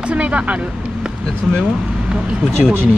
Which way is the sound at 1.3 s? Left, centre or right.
Left.